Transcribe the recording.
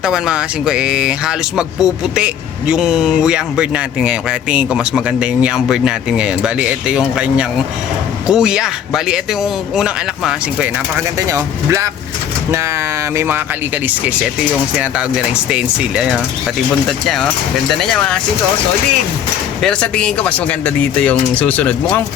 Katawan, mga kasingko, eh halos magpuputi yung young bird natin ngayon. Kaya tingin ko mas maganda yung young bird natin ngayon. Bali, ito yung kanyang kuya. Bali, ito yung unang anak, mga kasingko eh. Napakaganda niya, oh. Black na may mga kalikaliskis. Ito yung tinatawag nilang stencil. Ayun, oh. Pati buntot niya, oh. Ganda na niya, mga kasingko. Solid. Pero sa tingin ko mas maganda dito yung susunod. Mukhang